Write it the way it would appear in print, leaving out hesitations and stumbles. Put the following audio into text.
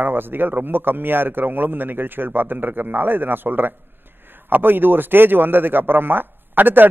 வசதிகள் ரொம்ப கம்மியாக இருக்கிறவங்களும் இந்த நிகழ்ச்சிகள் பார்த்துட்டு இருக்கிறதுனால இதை நான் சொல்கிறேன். அப்போ இது ஒரு ஸ்டேஜ் வந்ததுக்கு அப்புறமா அடுத்த